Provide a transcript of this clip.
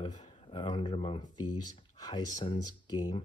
Honor Among Thieves, High Sun's Game.